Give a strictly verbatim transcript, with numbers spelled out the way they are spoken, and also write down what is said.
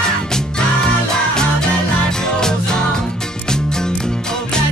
La la, that life goes on.